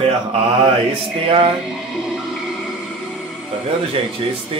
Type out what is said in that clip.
Ferro. Ah, esse tem a... Tá vendo, gente? Esse tem